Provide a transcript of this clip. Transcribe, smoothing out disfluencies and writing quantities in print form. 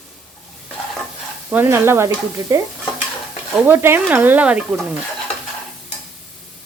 இப்போ வந்து நல்லா வதக்கி விட்டுட்டு ஒவ்வொரு டைமும் நல்லா வதக்கி விடணுங்க.